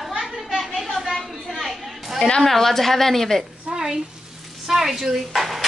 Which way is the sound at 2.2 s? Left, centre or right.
Centre.